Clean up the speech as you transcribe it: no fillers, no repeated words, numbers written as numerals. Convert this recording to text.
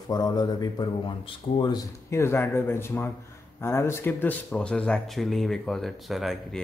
For all of the people who want scores, here's the Android benchmark, and I will skip this process actually because it's like